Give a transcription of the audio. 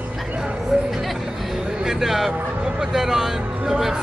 And we'll put that on the website.